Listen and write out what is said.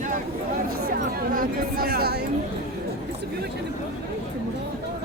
Дякую навзаєм.